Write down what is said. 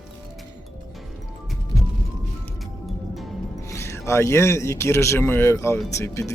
А є які режими ці.